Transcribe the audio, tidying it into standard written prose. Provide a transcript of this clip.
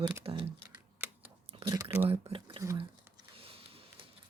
Вертаю. Перекриваю, перекриваю.